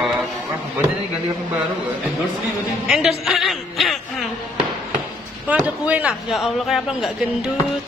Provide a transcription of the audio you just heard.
Wah, berarti ini ganti HP baru kan? Endorse nih berarti. Endorse. Wah, ada kue nah. Ya Allah, kayak apa nggak gendut.